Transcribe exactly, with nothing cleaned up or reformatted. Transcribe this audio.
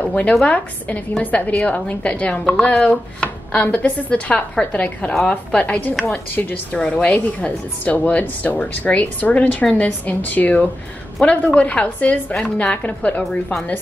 Window box, and if you missed that video, I'll link that down below. Um, but this is the top part that I cut off, but I didn't want to just throw it away because it's still wood, still works great. So we're gonna turn this into one of the wood houses, but I'm not gonna put a roof on this.